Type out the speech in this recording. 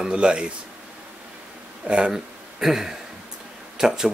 The lathe. Tucked